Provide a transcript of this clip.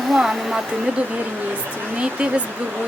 Могла не мати недовіреність, не йти в СБУ.